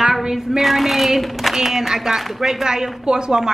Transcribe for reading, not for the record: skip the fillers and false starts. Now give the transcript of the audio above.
Lawry's marinade, and I got the Great Value, of course, Walmart.